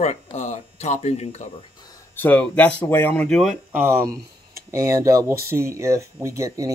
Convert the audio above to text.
Front top engine cover. So that's the way I'm going to do it. And we'll see if we get any.